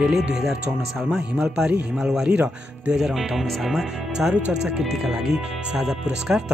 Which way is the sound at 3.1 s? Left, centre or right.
Centre.